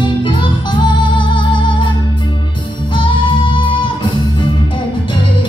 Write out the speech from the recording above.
Your heart. Oh, and baby.